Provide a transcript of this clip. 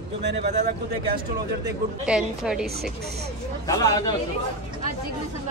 जो मैंने बताया था, खुद एक एस्ट्रोलॉजर थे, गुड। 10:36।